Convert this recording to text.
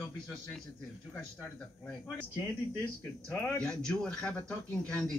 Don't be so sensitive. You guys started the plague. Candy dish could talk? Yeah, you would have a talking candy.